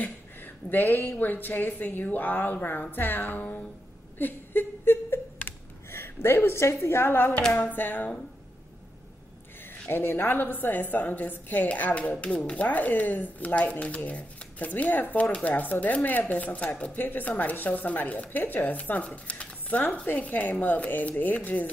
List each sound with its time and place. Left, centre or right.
0.0 s a woman's voice: left
4.2 s a sound: left
7.5 s a woman's voice: left
9.8 s a woman's voice: left